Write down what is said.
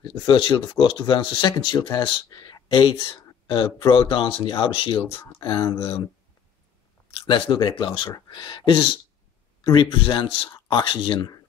The first shield, of course, 2 valence. The second shield has 8 protons in the outer shield, and let's look at it closer. This represents oxygen.